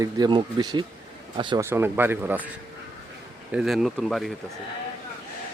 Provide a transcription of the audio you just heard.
দিক দিয়ে মুখ বেশি, আশেপাশে অনেক বাড়ি ঘর আছে। এই যে নতুন বাড়ি হইতেছে।